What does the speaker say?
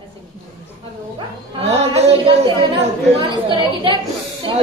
अब होगा। हाँ, ऐसे मालिश करेगी देख।